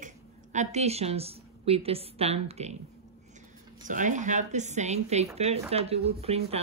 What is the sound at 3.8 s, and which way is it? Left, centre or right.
A woman's voice, right.